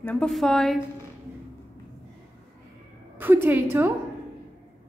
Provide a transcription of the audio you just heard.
Number 5, potato.